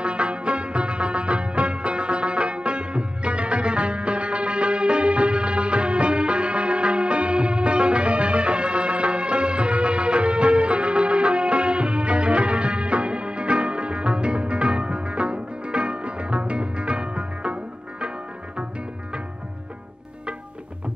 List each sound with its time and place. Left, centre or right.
0.0 s music: right